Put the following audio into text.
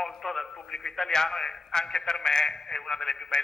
Molto dal pubblico italiano e anche per me è una delle più belle.